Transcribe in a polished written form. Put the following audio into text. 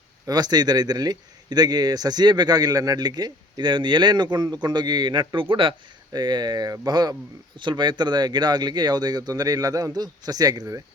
ವ್ಯವಸ್ಥೆ ಇದೆ ಇದರಲ್ಲಿ. ಇದಕ್ಕೆ ಸಸಿಯೇ ಬೇಕಾಗಿಲ್ಲ ನೆಡಲಿಕ್ಕೆ. ಇದರ ಒಂದು ಎಲೆಯನ್ನು ಕೊಂಡೋಗಿ ನೆಟ್ಟರೂ ಕೂಡ ಸ್ವಲ್ಪ ಎತ್ತರದ ಗಿಡ ಆಗಲಿಕ್ಕೆ ಯಾವುದೇ ತೊಂದರೆ ಇಲ್ಲದ ಒಂದು ಸಸಿಯಾಗಿರ್ತದೆ.